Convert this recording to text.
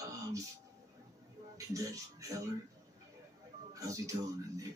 Cadet Heller, how's he doing in there?